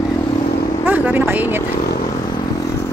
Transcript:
Ah, grabe nakainit.